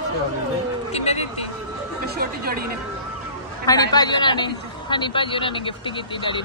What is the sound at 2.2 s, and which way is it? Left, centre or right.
Speech, right.